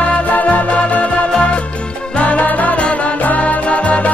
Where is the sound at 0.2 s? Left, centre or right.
Left.